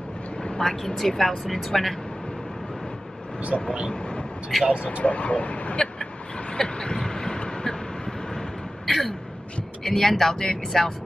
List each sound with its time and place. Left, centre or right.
0.6 s speech: centre
3.5 s speech: centre
3.9 s vehicle: left
5.0 s speech: left
5.8 s vehicle: left
8.8 s a sound: centre
9.8 s speech: centre